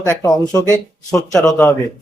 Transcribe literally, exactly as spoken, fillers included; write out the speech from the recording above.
একটা অংশকে সোচ্চার হতে হবে।